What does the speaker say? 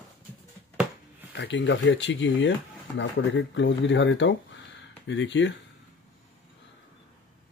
Packing काफ़ी अच्छी की हुई है। मैं आपको देखिए क्लोज भी दिखा देता हूँ। ये देखिए।